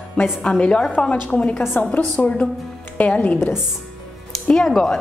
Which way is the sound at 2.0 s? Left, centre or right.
Left.